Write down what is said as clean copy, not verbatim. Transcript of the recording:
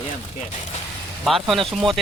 1274.